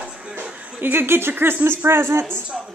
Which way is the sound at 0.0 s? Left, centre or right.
Right.